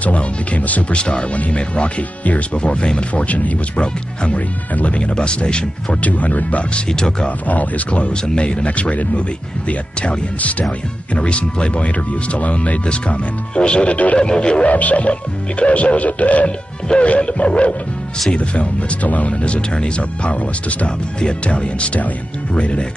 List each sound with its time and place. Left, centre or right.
0.0 s speech: left
0.9 s speech: left
3.8 s speech: left
6.0 s speech: left
6.9 s speech: centre
7.2 s speech: left
14.1 s speech: left
14.7 s speech: left